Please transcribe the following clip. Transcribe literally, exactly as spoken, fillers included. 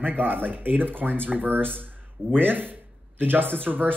My God, like Eight of Coins reverse with the Justice reverse.